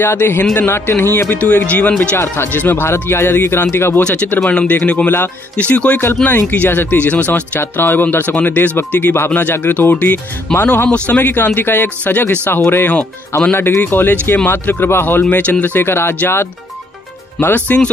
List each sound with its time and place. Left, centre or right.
0.0 s a man's voice: left
1.3 s speech: centre
2.1 s a man's voice: left
15.2 s speech: centre
17.4 s speech: left